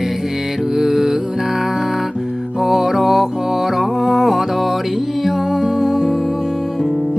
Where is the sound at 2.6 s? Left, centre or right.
Centre.